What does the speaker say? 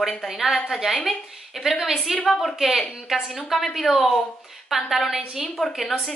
40 ni nada, es talla M. Espero que me sirva porque casi nunca me pido pantalones en Shein porque no sé.